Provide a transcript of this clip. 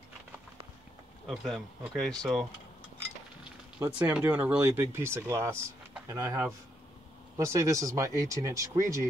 Of them. Okay, so let's say I'm doing a really big piece of glass and I have, let's say this is my 18-inch squeegee.